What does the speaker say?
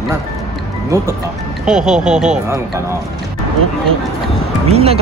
のとか。ほうほうほうほう。なのかな。お、みんな。